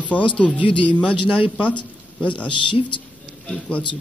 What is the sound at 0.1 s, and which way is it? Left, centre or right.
Speech, left.